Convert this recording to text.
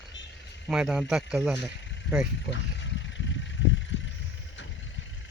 मैदानात दाखल झालाय रायफल.